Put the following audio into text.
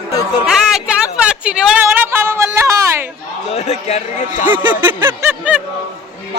হ্যাঁ, চান্স পাচ্ছি না, ওরা ওরা ভাবে বললে হয়। ক্যাটারিং এর।